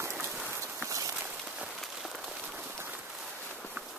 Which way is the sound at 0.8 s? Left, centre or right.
Right.